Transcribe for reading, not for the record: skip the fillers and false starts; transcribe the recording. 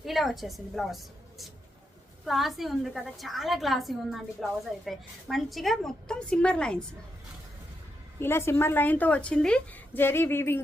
ఇలా వచ్చేసింది blouse. Classy ఉంది కదా, చాలా క్లాసీ ఉందండి బ్లౌజ్ అయితే. మంచిగా మొత్తం సిమ్మర్ లైన్స్, ఇలా సిమ్మర్ లైన్తో వచ్చింది, జరీ వీవింగ్.